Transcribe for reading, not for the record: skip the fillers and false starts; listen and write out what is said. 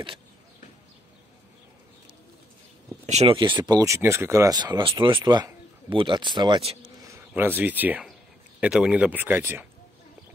Щенок, если получит несколько раз расстройство, будет отставать в развитии. Этого не допускайте.